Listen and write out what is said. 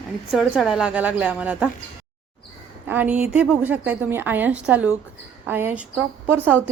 आणि चढ चढायला लागायला लागलाय आम्हाला आता. आणि इथे बघू शकताय तुम्ही आयांशचा look. Ayansh proper south.